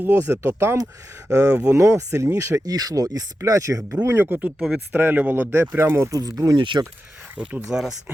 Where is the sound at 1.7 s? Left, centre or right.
Right.